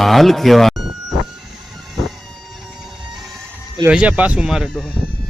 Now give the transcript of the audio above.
હાલ કેવા. એટલે હજી પાછું મારે ડોહો.